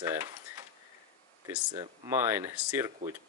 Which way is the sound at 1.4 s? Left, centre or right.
Centre.